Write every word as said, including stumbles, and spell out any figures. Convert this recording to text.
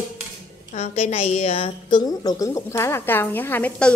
À, cây này cứng, độ cứng cũng khá là cao nhé, hai mét tư.